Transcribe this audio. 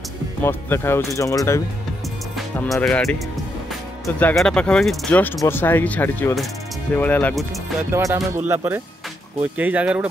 ମସ୍ତ ଦେଖାଯାଉଛି ଜଙ୍ଗଲଟା ବି। ସାମ୍ନାରେ ଗାଡ଼ି। ତ ଜାଗାଟା ପାଖାପାଖି ଜଷ୍ଟ ବର୍ଷା ହେଇକି ଛାଡ଼ିଛି ବୋଧେ, ସେଇଭଳିଆ ଲାଗୁଛି। ତ ଏତେ ବାଟ ଆମେ ବୁଲିଲା ପରେ କେହି ଜାଗାରେ ଗୋଟେ।